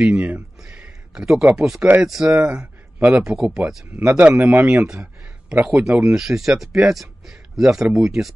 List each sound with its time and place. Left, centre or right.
0.1 s speech: right
0.6 s a sound: centre
1.4 s a man's voice: centre